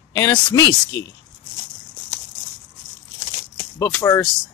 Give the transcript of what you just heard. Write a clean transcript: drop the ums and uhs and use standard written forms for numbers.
And a Smiski. But first,